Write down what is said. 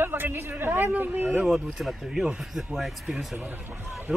पकड़नी शुरू कर। Bye mummy. अरे बहुत बहुत चलाते हैं, वो एक्सपीरियंस है हमारा।